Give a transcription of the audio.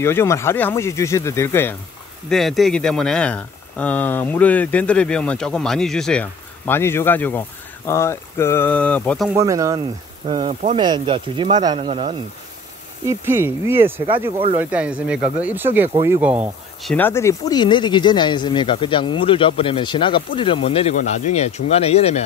요즘은 하루에 한 번씩 주셔도 될 거예요. 네, 되기 때문에 물을 덴드로비움은 조금 많이 주세요. 많이 줘가지고 보통 보면은 봄에 이제 주지 마라는 거는 잎이 위에 서 가지고 올라올 때 아니습니까? 그 잎 속에 고이고 신화들이 뿌리 내리기 전에 아니습니까? 그냥 물을 줘버리면 신화가 뿌리를 못 내리고 나중에 중간에 여름에.